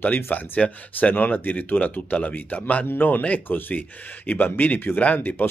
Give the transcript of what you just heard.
L'infanzia, se non addirittura tutta la vita. Ma non è così. I bambini più grandi possono